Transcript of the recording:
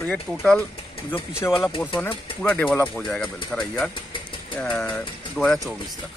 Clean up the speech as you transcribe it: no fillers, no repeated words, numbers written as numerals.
तो ये टोटल जो पीछे वाला पोर्शन है पूरा डेवलप हो जाएगा बेलथरा यार्ड 2024 तक।